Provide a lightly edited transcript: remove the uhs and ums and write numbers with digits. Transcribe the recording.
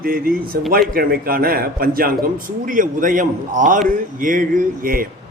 தேதி செவ்வாய்க்கிழமைக்கான பஞ்சாங்கம். சூரிய உதயம் 6:07 AM.